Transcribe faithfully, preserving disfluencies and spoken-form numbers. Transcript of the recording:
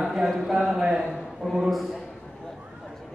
Diajukan oleh pengurus.